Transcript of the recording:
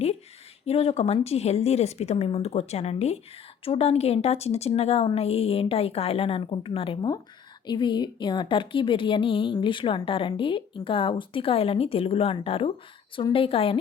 ఈరోజు ఒక మంచి హెల్దీ రెసిపీతో మీ ముందుకు వచ్చానండి. చూడడానికి ఏంటా చిన్న చిన్నగా ఉన్నాయి, ఏంటా ఈ కాయలు అని అనుకుంటున్నారేమో. ఇవి టర్కీ బెర్రీ అని ఇంగ్లీష్లో అంటారండి. ఇంకా ఉస్తికాయలని తెలుగులో అంటారు, సుండైకాయని.